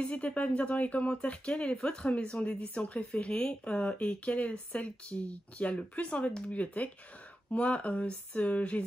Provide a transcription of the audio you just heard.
N'hésitez pas à me dire dans les commentaires quelle est votre maison d'édition préférée et quelle est celle qui a le plus dans votre bibliothèque. Moi, j'ai